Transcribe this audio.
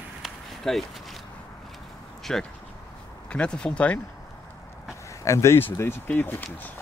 Kijk. Check. Knetterfontein. En deze kegeltjes.